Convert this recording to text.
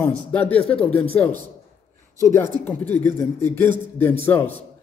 That they expect of themselves. So they are still competing against themselves.